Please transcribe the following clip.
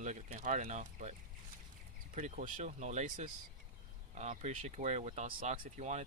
Looking hard enough, but it's a pretty cool shoe. No laces. I'm pretty sure you can wear it without socks if you wanted.